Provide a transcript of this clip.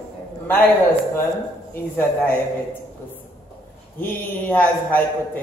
My husband is a diabetic person. He has hypertension.